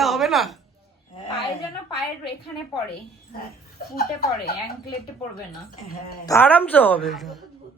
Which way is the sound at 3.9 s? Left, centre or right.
Left.